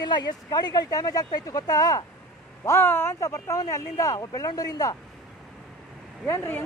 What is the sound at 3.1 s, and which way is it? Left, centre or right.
Speech, left.